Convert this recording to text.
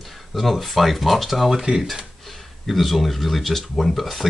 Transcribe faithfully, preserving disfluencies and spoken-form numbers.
There's another five marks to allocate, even though there's only really just one bit of thing.